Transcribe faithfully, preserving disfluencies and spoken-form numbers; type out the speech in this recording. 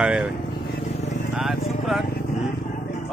Wewe. Ah, shukran. Mm.